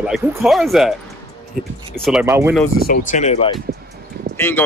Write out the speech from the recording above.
Like, who car is that? So like my windows are so tinted, like he ain't going.